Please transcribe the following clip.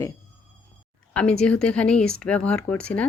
আমি যেহেতু এখানে ইস্ট ব্যবহার করছি না,